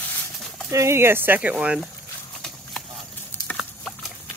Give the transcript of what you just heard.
I need to get a second one.